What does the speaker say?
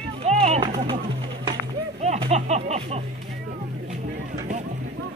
Oh!